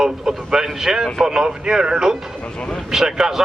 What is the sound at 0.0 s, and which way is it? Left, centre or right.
Speech, centre.